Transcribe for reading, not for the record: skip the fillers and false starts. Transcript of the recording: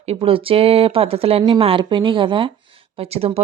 ఇప్పుడు వచ్చే పద్ధతులన్నీ మారిపోయినాయి కదా. పచ్చిదుంప.